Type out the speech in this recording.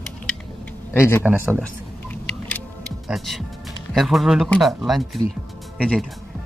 এই যে এখানে চলে আসছে। আচ্ছা, এরপরে রইল কোনটা? লাইন 3, এই যে এটা।